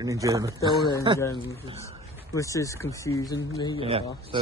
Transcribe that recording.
In German. They're all written in German, which is confusing me. Yeah.